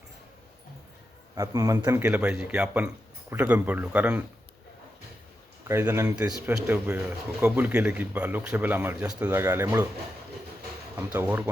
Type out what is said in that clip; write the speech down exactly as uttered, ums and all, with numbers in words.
आत्ममंथन केलं पाहिजे की आपण कुठं कमी पडलो. कारण काही जणांनी ते स्पष्ट कबूल केलं की बा लोकसभेला आम्हाला जास्त जागा आल्यामुळं आमचा ओव्हर.